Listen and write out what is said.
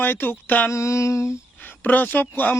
ให้ทุกท่านประสบความ